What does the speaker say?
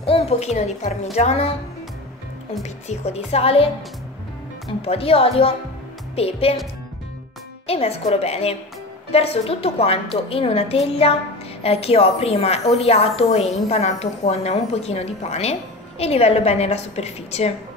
Un pochino di parmigiano, un pizzico di sale, un po' di olio, pepe e mescolo bene. Verso tutto quanto in una teglia che ho prima oliato e impanato con un pochino di pane e livello bene la superficie.